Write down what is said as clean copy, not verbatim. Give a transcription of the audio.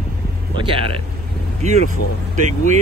Look at it. Beautiful. Big wheel.